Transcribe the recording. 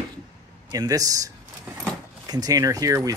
In this container here, we've